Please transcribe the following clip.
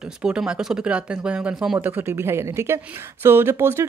Sputum microscopy कराते हैं, इसके बारे में कंफर्म होता है कि टीबी है या नहीं, ठीक है। सो जब पॉजिटिव।